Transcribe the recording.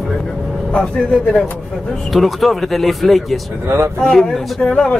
Αυτή δεν την έχουμε φέτος. Τον Οκτώβριο λέει φλέγγες. Με την ανάπτυξη. Έχουμε την ανάβαση.